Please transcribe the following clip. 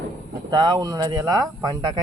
आता उन्हाळ्यात याला पाणी टाकायचं.